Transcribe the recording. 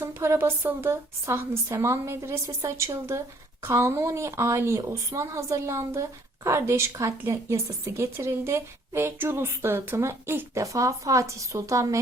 Para basıldı, Sahn-ı Seman Medresesi açıldı, Kanuni Ali Osman hazırlandı, kardeş katli yasası getirildi ve culus dağıtımı ilk defa Fatih Sultan